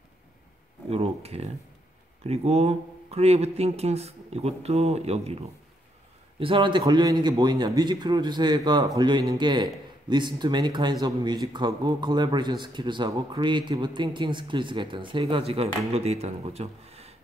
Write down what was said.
요렇게. 그리고 creative thinking 이것도 여기로. 이 사람한테 걸려 있는 게 뭐 있냐? Music producer가 걸려 있는 게 listen to many kinds of music하고 collaboration skills하고 creative thinking skills가 있다는 세 가지가 연결되어 있다는 거죠.